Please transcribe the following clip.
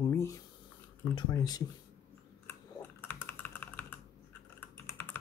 Me and try and see.